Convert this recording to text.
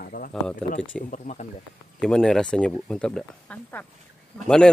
Hutan kecil. Gimana rasanya, Bu? Mantap tak? Mantap. Mana?